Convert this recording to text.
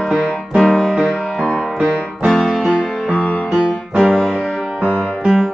(no speech)